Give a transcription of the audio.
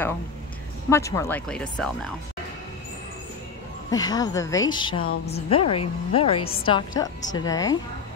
So much more likely to sell now. They have the vase shelves very, very stocked up today.